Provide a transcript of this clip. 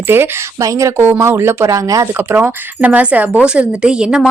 பயங்கர கோவமா உள்ள போறாங்க. அதுக்கப்புறம் நம்ம போஸ் இருந்துட்டு என்னம்மா